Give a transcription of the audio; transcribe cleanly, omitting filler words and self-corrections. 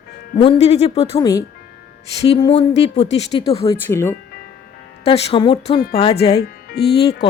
মন্দিরে যে প্রথমে শিব মন্দির প্রতিষ্ঠিত হয়েছিল তার সমর্থন পাওয়া যায় ইএ।